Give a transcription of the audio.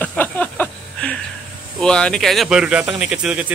Wah, ini kayaknya baru datang nih, kecil-kecil.